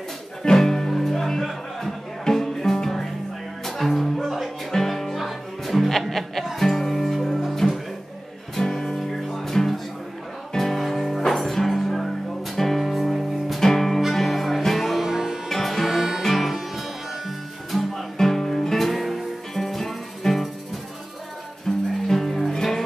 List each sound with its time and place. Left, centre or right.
0.4 s music: centre
8.5 s music: centre
15.0 s music: centre
15.4 s music: centre
15.9 s music: centre
16.2 s music: centre
21.7 s music: centre